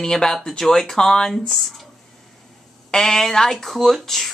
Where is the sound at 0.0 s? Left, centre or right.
Centre.